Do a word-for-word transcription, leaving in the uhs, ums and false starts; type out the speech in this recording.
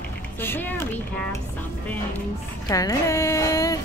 So here we have some things.